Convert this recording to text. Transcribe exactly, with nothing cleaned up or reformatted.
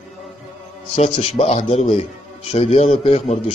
Соцыш баахь дарвей, шайдела пейхмар.